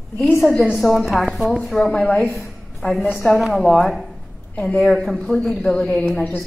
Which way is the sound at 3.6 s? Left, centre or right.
Centre.